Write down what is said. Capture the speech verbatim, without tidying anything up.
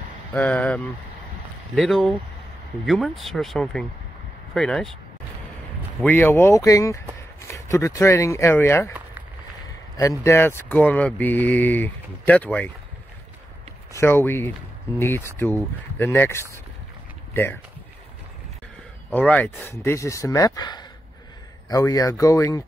Um, little humans or something. Very nice. We are walking to the training area, and that's gonna be that way. So we need to the next there. Alright, this is the map, and we are going.